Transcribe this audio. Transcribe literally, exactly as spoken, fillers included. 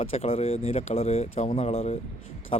പച്ച കളറ്, നീല കളറ്, ചുവന്ന കളറ്.